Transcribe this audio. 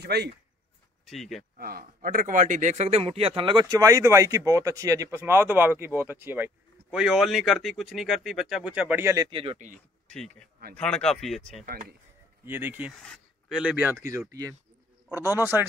भाई। ठीक है। हाँ, अडर क्वालिटी देख सकते हो, मुठिया थन लगो, चवाई दवाई की बहुत अच्छी है जी, पसमाव दबाव की बहुत अच्छी है भाई, कोई ऑल नहीं करती, कुछ नहीं करती, बच्चा बुच्चा बढ़िया लेती है जोटी जी। ठीक है। हाँ जी। थन काफी अच्छे हैं। हाँ जी। ये देखिए पहले ब्यांत की जोटी है और दोनों साइड।